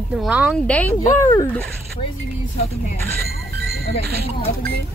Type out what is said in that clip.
The wrong dang bird. Crazy Bee's helping hand. Okay, thank you for helping me.